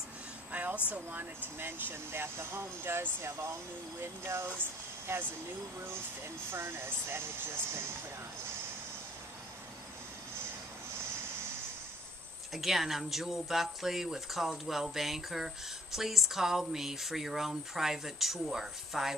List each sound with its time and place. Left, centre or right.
0.5 s a sound: right
1.6 s speech: right
4.0 s speech: right
12.5 s speech: centre